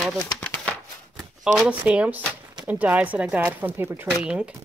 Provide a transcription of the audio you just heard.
All the stamps and dies that I got from Papertrey Ink.